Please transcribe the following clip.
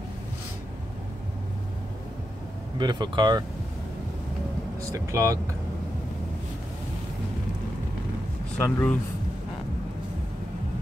Beautiful car. It's the clock. Sunroof.